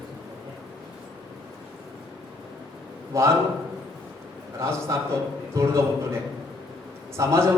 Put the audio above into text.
వారు రాజు సార్తో తోడుగా ఉంటూనే సమాజంలో.